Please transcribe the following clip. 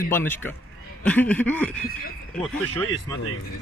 Баночка. Вот, тут еще есть, смотри.